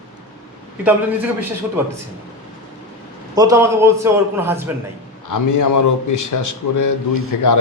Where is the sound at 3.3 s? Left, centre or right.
Centre.